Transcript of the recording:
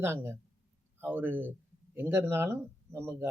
தாங்க. அவர் எங்கே இருந்தாலும் நமக்கு.